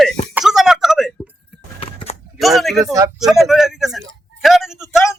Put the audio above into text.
সোজা মারতে হবে। দুজনে কিন্তু সমান হয়ে গেছেন। খেলাটা কিন্তু দারুণ।